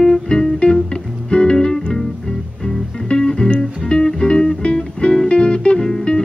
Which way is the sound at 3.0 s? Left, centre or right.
Centre.